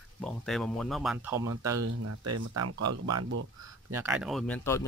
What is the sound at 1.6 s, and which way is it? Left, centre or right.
Speech, right.